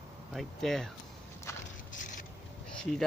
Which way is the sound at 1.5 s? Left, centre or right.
Centre.